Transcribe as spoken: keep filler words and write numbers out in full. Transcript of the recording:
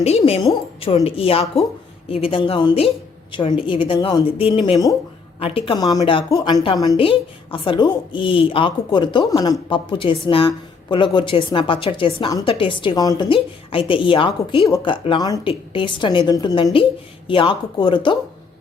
మేము చూడండి, ఈ ఆకు ఈ విధంగా ఉంది. చూడండి, ఈ విధంగా ఉంది. దీన్ని మేము అటిక మామిడాకు అంటామండి. అసలు ఈ ఆకుకూరతో మనం పప్పు చేసిన, పుల్లగూర చేసిన, పచ్చడి చేసిన అంత టేస్టీగా ఉంటుంది. అయితే ఈ ఆకుకి ఒక లాంటి టేస్ట్ అనేది ఉంటుందండి. ఈ ఆకుకూరతో.